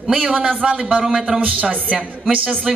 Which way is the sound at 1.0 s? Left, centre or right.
Centre.